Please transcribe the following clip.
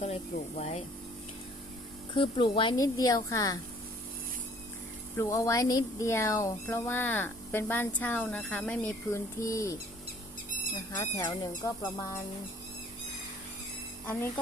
ก็เลยปลูกไว้ คือปลูกไว้นิดเดียวค่ะ ปลูกเอาไว้นิดเดียว เพราะว่าเป็นบ้านเช่านะคะ ไม่มีพื้นที่นะคะ แถวหนึ่งก็ประมาณ อันนี้ก็